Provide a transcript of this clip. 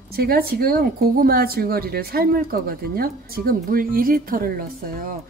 제가 지금 고구마 줄거리를 삶을 거거든요. 지금 물 2리터를 넣었어요.